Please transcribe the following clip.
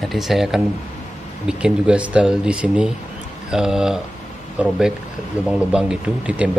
Nanti saya akan bikin juga style di sini, robek lubang-lubang gitu, ditempel.